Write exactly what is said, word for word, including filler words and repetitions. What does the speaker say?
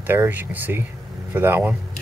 There, as you can see, for that one.